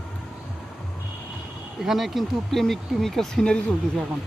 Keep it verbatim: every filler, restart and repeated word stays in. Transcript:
এখানে কিন্তু প্রেমিক প্রেমিকার সিনারি চলতেছে এখন।